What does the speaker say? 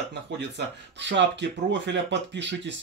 Находится в шапке профиля. Подпишитесь.